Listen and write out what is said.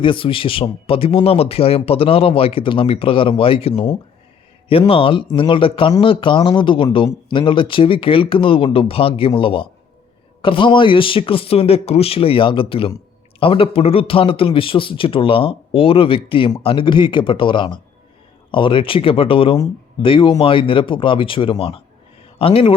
സുവിശേഷം 13-ാം അധ്യായം 16-ാം വാക്യത്തിൽ നാം ഇപ്രകാരം വായിക്കുന്നു: എന്നാൽ നിങ്ങളുടെ കണ്ണ് കാണുന്നതുകൊണ്ടും നിങ്ങളുടെ ചെവി കേൾക്കുന്നതുകൊണ്ടും ഭാഗ്യമുള്ളവ. കർത്താവായ യേശുക്രിസ്തുവിന്റെ ക്രൂശിലെ യാഗത്തിലും അവന്റെ പുനരുത്ഥാനത്തിലും വിശ്വസിച്ചിട്ടുള്ള ഓരോ വ്യക്തിയും അനുഗ്രഹിക്കപ്പെട്ടവരാണ്. അവർ രക്ഷിക്കപ്പെട്ടവരും ദൈവവുമായി നിരപ്പ് പ്രാപിച്ചവരുമാണ്. അങ്ങനെയുള്ള